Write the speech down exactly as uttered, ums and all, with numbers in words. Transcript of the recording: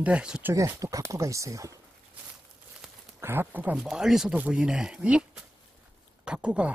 근데 저쪽에 또 각구가 있어요. 각구가 멀리서도 보이네. 이? 각구가.